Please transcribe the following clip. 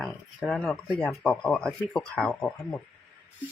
จากนั้นเราก็พยายามปอกเอาที่ขาวๆออกให้หมด